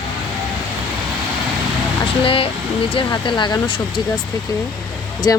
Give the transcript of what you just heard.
আসলে নিজের হাতে লাগানো সবজি গাছ থেকে যেমন।